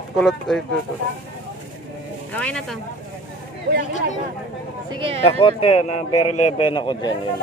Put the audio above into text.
Kulot, ay, ito. Okay na to. Sige. Ako, te, number 11 ako dyan. Yun.